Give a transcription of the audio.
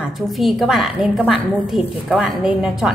Châu Phi các bạn ạ, nên các bạn mua thịt thì các bạn nên chọn.